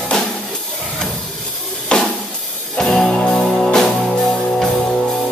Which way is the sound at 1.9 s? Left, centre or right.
Centre.